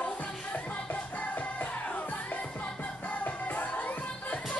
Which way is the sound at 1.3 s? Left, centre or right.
Left.